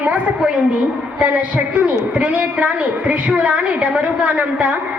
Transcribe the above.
మోసపోయింది. తన శక్తిని, త్రినేత్రాన్ని, త్రిశూలాన్ని, డమరుకానంతా.